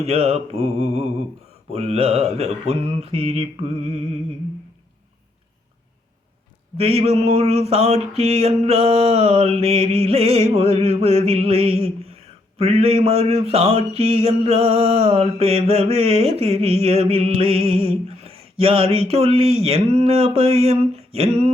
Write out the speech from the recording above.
ரோஜா பூ பொல்லாத பொன் சிரிப்பு. தெய்வம் ஒரு சாட்சி என்றால் நேரிலே வருவதில்லை. பிள்ளை மறு சாட்சி என்றால் பேசவே தெரியவில்லை. யாரை சொல்லி என்ன பயன்? என்.